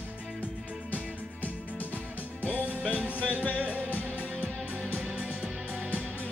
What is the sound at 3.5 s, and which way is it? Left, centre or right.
Music, right.